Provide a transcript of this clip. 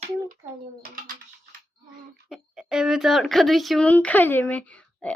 Kalemi. Evet, arkadaşımın kalemi.